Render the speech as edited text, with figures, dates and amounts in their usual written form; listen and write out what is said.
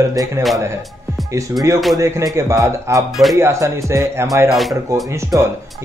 देखने वाले हैं। इस वीडियो को देखने के बाद आप बड़ी आसानी से MI router को इंस्टॉल।